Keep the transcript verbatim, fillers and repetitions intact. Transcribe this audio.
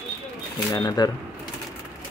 In another.